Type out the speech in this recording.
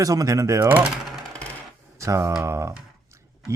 오면 되는데요. 자,